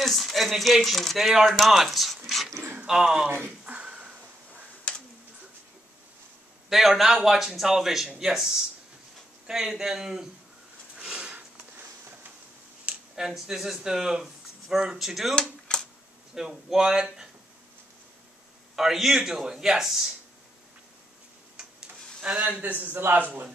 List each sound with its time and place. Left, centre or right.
0.0 s speech: centre
2.9 s speech: centre
3.6 s a sound: right
6.7 s a man's voice: centre
11.0 s sniff: centre
11.3 s a sound: right
13.1 s speech: centre
15.7 s a sound: centre
16.3 s speech: centre
18.8 s speech: centre
21.5 s tick-tock: centre
22.6 s a man's voice: right
23.2 s a man's voice: right